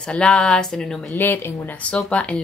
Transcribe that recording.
Ensaladas, en un omelette, en una sopa, en